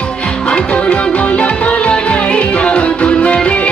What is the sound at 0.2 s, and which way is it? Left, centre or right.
Music, left.